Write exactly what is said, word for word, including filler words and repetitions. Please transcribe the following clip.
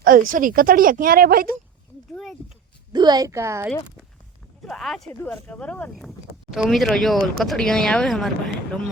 Sorry, કતડિયા ક્યાં રે ભાઈ તું? દ્વારકા. જો મિત્રો, આ છે દ્વારકા, બરોબર ને? તો મિત્રો, જો કતડિયા અહીંયા આવે અમારી પાસે રમવા.